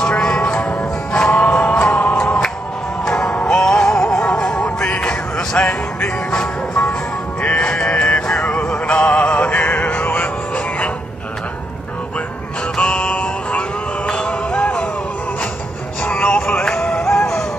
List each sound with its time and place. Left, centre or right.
0.1 s music: left
12.7 s music: left
16.0 s music: left
16.6 s music: centre